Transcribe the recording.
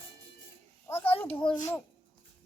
Welcome to.